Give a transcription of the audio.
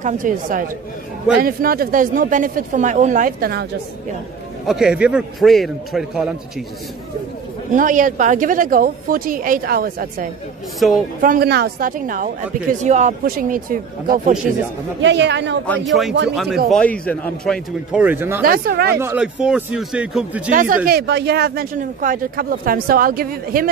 Come to his side. Well, and if not, if there's no benefit for my own life, then I'll just, you know. Okay, have you ever prayed and tried to call on to Jesus? Not yet, but I'll give it a go. 48 hours, I'd say. So from now, starting now, okay. Because you are pushing me to go for Jesus. Yeah, I know. But I'm trying to. I'm advising. I'm trying to encourage. That's all right. I'm not like forcing you to say come to Jesus. That's okay, but you have mentioned him quite a couple of times, so I'll give him.